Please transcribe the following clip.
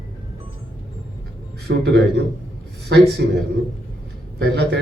Shoot കഴിഞ്ഞു, fight സീനായിരുന്നു. അപ്പം എല്ലാ